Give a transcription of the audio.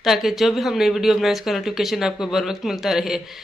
ताकि जो भी हम नई वीडियो बनाए उसका नोटिफिकेशन आपको बर वक्त मिलता रहे।